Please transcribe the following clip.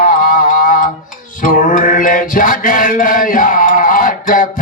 ಸುಳ್ಳೆ ಜಗಳ ಯಾಕ?